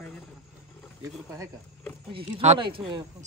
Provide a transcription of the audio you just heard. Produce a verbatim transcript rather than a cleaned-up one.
एक रुपया आहे का? म्हणजे ही जोडायचं.